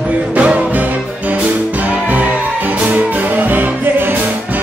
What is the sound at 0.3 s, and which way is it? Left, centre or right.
Music, right.